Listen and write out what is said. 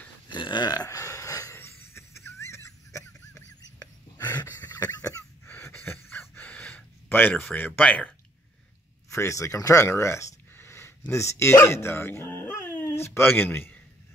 Yeah. Bite her, Freya. Bite her. Freya's like, I'm trying to rest. And this idiot dog is bugging me.